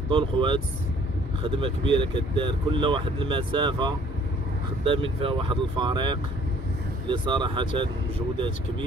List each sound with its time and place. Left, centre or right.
0.1 s speech: centre